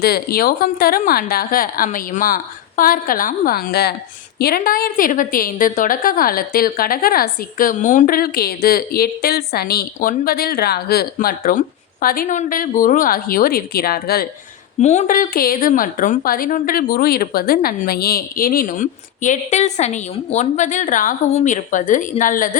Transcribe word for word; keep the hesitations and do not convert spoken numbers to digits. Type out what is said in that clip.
யோகம் தரும் ஆண்டாக அமையுமா? பார்க்கலாம் வாங்க. இரண்டாயிரத்தி இருபத்தி ஐந்து தொடக்க காலத்தில் கடகராசிக்கு மூன்றில் கேது, எட்டில் சனி, ஒன்பதில் ராகு மற்றும் பதினொன்றில் குரு ஆகியோர் இருக்கிறார்கள். மூன்றில் கேது மற்றும் பதினொன்றில் குரு இருப்பது நன்மையே. எனினும் எட்டில் சனியும் ஒன்பதில் ராகுவும் இருப்பது நல்லது.